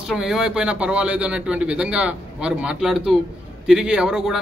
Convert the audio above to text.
రాష్ట్రం ఏమైపోయినా పర్వాలేదు అన్నటువంటి విధంగా వారు మాట్లాడుతూ తిరిగి ఎవరు కూడా.